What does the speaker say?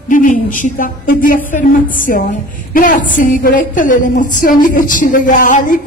Rivincita e di affermazione. Grazie Nicoletta delle emozioni che ci regali.